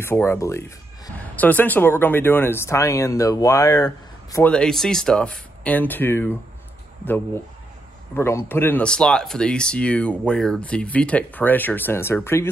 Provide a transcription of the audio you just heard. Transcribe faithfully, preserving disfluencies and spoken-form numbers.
Four, I believe. So essentially what we're gonna be doing is tying in the wire for the A C stuff into the, we're gonna put it in the slot for the E C U where the V TEC pressure sensor previously.